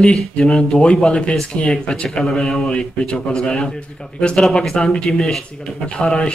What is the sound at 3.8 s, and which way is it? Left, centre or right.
Speech, left.